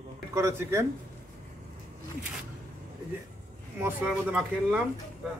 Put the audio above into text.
করা চিকেন এই যে মশলার মধ্যে মাখিয়ে নিলাম।